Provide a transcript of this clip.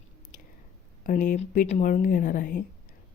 आणि पीठ मळून घेणार आहे.